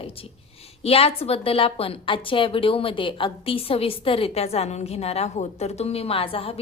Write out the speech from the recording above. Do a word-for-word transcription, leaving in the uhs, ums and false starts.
याचबद्दल आपण आजच्या या व्हिडिओमध्ये अगदी सविस्तररित्या जाणून घेणार आहोत. तर तुम्ही माझा हा